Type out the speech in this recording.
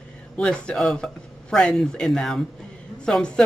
list of friends in them. So I'm so